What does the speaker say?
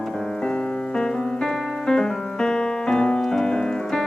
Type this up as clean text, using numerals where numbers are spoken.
(no speech)